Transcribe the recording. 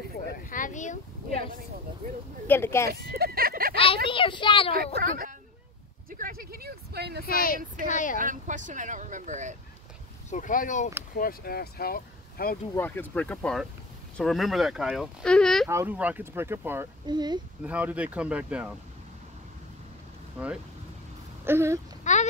Before. Have you? Yes. Get a guess. I see your shadow. DeGretchen, can you explain the science fair question? I don't remember it. So Kyle, of course, asked how do rockets break apart? So remember that, Kyle. Mm-hmm. How do rockets break apart? Mm-hmm. And how do they come back down? All right? Mm-hmm. I